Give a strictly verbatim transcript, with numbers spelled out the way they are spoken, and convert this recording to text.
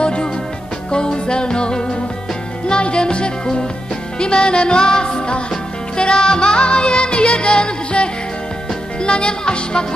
Vodu kouzelnou najdem řeku jménem láska, která má jen jeden břeh, na něm až pak.